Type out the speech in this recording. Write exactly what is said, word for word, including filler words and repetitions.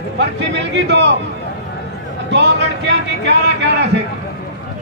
पर्ची मिल गई दो दो लड़कियां की ग्यारह ग्यारह से।